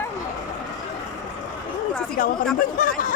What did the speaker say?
Sisigawan pa rin.